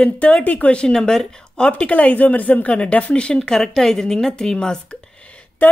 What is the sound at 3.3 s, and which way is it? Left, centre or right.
Speech, centre.